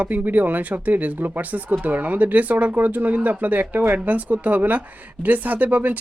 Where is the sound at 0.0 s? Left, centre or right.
Right.